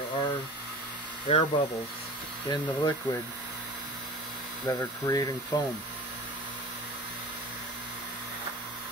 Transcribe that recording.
There are air bubbles in the liquid that are creating foam.